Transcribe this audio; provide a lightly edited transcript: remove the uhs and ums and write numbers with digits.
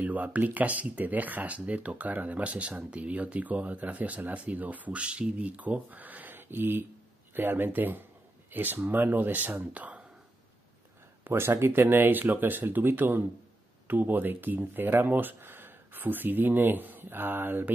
Lo aplicas y te dejas de tocar, además es antibiótico gracias al ácido fusídico y realmente es mano de santo. Pues aquí tenéis lo que es el tubito, un tubo de 15 gramos, Fucidine al